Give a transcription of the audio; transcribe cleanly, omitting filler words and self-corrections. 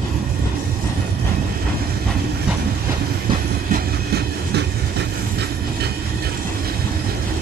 (no speech)